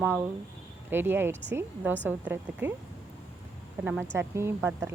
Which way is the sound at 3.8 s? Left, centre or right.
Centre.